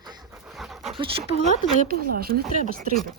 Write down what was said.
Хоч щоб погладила, я поглажу, не треба стрибати.